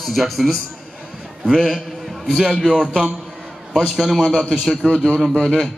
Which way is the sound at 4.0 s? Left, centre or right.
Centre.